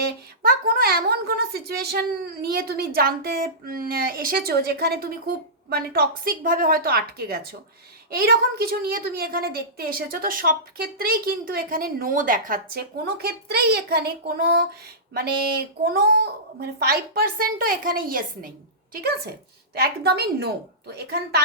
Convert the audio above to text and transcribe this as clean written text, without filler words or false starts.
বা কোনো এমন কোনো সিচুয়েশন নিয়ে তুমি জানতে এসেছো যেখানে তুমি খুব মানে টক্সিকভাবে হয়তো আটকে গেছো, এই রকম কিছু নিয়ে তুমি এখানে দেখতে এসেছো। তো সব ক্ষেত্রেই কিন্তু এখানে নো দেখাচ্ছে, কোনো ক্ষেত্রেই এখানে কোনো মানে 5%ও এখানে ইয়েস নেই, ঠিক আছে? তো একদমই নো। তো এখান।